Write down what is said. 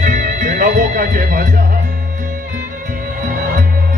En la boca lleva ya.